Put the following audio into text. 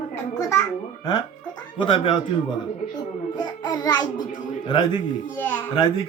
কোথা? হ্যাঁ, কোথায় বিয়া তুমি বলো। রায়দিঘি। রায়দিঘি? Yeah. Raidighi.